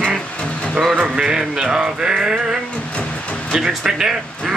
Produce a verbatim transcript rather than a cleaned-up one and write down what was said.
Put 'em in the oven. Did you expect that?